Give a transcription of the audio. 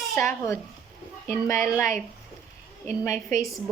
Sahod in my life, in my Facebook.